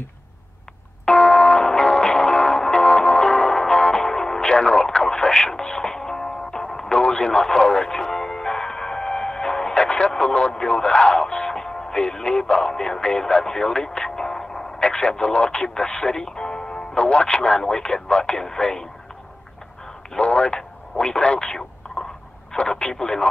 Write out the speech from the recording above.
General Confessions. Those in authority. Except the Lord build a house, they labor in vain that build it. Except the Lord keep the city, the watchman waketh but in vain. Lord, we thank you for the people in